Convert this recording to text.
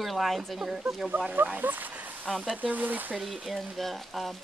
Lines and your water lines. But they're really pretty in the